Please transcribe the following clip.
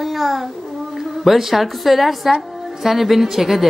Barış şarkı söylersen sen de beni çek hadi.